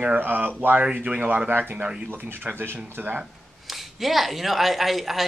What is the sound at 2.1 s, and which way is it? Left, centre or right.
Speech, right.